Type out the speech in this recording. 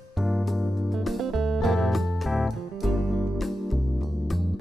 (no speech)